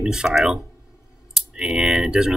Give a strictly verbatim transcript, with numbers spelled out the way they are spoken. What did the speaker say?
New file, and it doesn't really